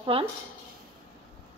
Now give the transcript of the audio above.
Front.